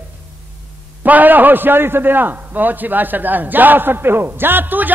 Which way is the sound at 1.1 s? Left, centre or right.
Right.